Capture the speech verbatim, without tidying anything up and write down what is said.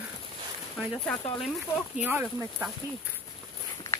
Ainda se atolemos um pouquinho, olha como é que tá aqui.